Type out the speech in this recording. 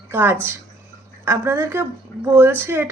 কাজ। আপনাদেরকে বলছে।